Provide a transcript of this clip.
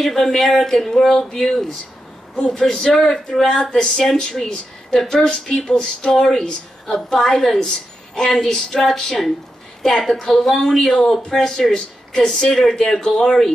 Native American worldviews who preserved throughout the centuries the first people's stories of violence and destruction that the colonial oppressors considered their glory.